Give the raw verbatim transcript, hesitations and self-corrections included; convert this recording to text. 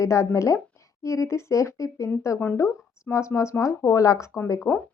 ಇದಾದಮೇಲೆ ಈ ರೀತಿ ಸೇಫ್ಟಿ ಪಿನ್ ತಗೊಂಡು small small small hole ಹಾಕ್ಸ್ಕೊಬೇಕು.